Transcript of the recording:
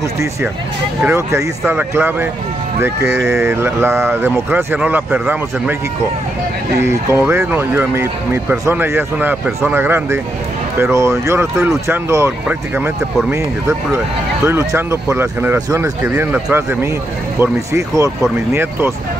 Justicia. Creo que ahí está la clave de que la democracia no la perdamos en México. Y como ven, mi persona ya es una persona grande, pero yo no estoy luchando prácticamente por mí, estoy luchando por las generaciones que vienen atrás de mí, por mis hijos, por mis nietos.